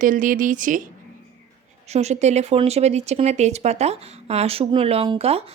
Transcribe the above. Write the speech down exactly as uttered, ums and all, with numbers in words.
তেল দিয়ে দিয়েছি। সর্ষের তেলে ফোড়ন হিসেবে দিচ্ছি এখানে তেজপাতা, শুকনো লঙ্কা।